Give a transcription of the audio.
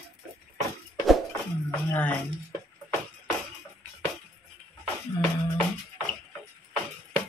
Yan.